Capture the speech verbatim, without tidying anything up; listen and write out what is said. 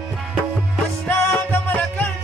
اشنا.